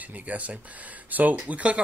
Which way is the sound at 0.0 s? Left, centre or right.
Right.